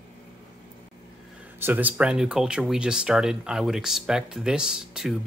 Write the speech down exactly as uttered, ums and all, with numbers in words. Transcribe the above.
So this brand new culture we just started, I would expect this to